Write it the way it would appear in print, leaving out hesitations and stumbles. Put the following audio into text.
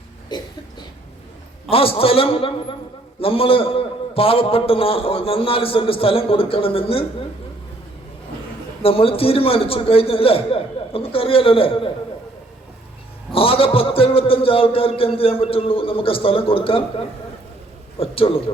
ആ സ്ഥലം നമ്മൾ പാവപ്പെട്ട 4 സെന്റ് സ്ഥലം കൊടുക്കണമെന്ന് നമ്മൾ തീരുമാനിച്ചു കഴിഞ്ഞ അല്ലേ? നമുക്കറിയാലോ അല്ലേ? ആകെ 10-75 ആൾക്കാർക്ക് എന്ത് ചെയ്യാൻ പറ്റുള്ളൂ, നമുക്ക് സ്ഥലം കൊടുക്കാൻ പറ്റുള്ളൂ.